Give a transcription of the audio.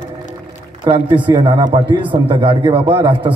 क्रांतिसिंह नाना पाटील, संत गाडगेबाबा, राष्ट्र.